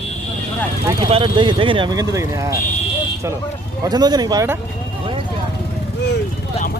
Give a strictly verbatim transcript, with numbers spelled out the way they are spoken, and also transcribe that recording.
এই কি পায়রা দেখে দেখিনি আমি কিন্তু দেখিনি। হ্যাঁ চলো, পছন্দ হয়েছে নাকি পায়রাটা? আমার।